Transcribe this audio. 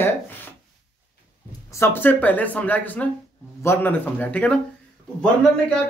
है सबसे पहले समझाया किसने? वर्नर ने समझाया, ठीक है ना। तो वर्नर ने क्या